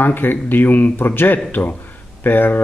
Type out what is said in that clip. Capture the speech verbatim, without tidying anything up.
Anche di un progetto per